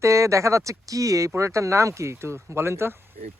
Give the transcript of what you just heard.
দেখা যাচ্ছে কি, এই প্রোডাক্টটার নাম কি একটু বলেন তো? এই।